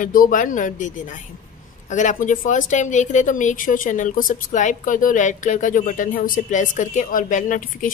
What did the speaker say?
दो बार नट दे देना है। अगर आप मुझे फर्स्ट टाइम देख रहे हैं तो make sure channel को सब्सक्राइब कर दो, रेड कलर का जो बटन है उसे प्रेस करके, और बेल नोटिफिकेशन।